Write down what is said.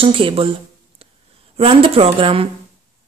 Cable. Run the program.